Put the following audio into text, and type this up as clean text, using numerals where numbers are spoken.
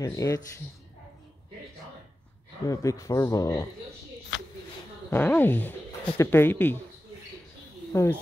An itch. You're a big furball. Hi, that's a baby. Oh,